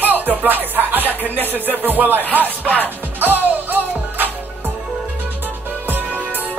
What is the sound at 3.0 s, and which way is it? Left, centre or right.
Music, right.